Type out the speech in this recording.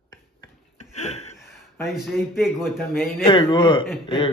Mas isso aí pegou também, né? Pegou.